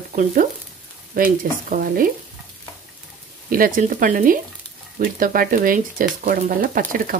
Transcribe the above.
కలుపుకుంటూ వేయించేసుకోవాలి. ఇలా చింతపండుని వీటితో పాటు వేయించి చేసుకోవడం వల్ల పచ్చడి.